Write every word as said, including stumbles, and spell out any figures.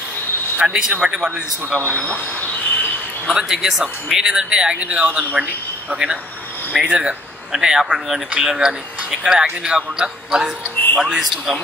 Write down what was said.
Condition బట్టి బండ్లు తీసుకుంటాము మేము. మొత్తం చెక్ చేస్తాం. మెయిన్ ఏంటంటే యాక్సిడెంట్ కావద్దని బండి, ఓకేనా. మేజర్గా అంటే యాప్రాన్ కానీ పిల్లర్ కానీ ఎక్కడ యాక్సిడెంట్ కాకుండా మళ్ళీ బండ్లు తీసుకుంటాము.